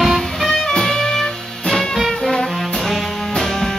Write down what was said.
(no speech)